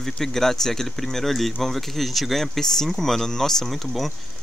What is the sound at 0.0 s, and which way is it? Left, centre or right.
Speech, centre.